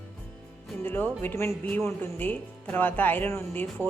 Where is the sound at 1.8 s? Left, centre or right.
Left.